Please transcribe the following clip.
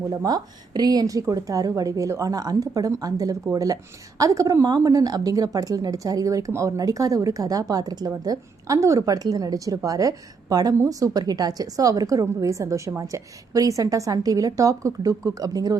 மூலமாக ரீஎன்ட்ரி கொடுத்தாரு வடிவேலு. ஆனால் அந்த படம் அந்த அளவுக்கு ஓடலை. அதுக்கப்புறம் மாமன்னன் அப்படிங்கிற படத்தில் நடித்தார். இது வரைக்கும் அவர் நடிக்காத ஒரு கதாபாத்திரத்தில் வந்து அந்த ஒரு படத்தில் நடிச்சிருப்பாரு. படமும் சூப்பர் ஹிட் ஆச்சு. ஸோ அவருக்கு ரொம்பவே சந்தோஷமாச்சு. இப்போ ரீசெண்டாக சன் டிவியில் top cook dupe cook அப்படிங்கிற ஒரு